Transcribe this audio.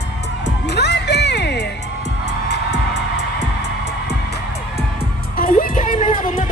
London! Oh, we came to have a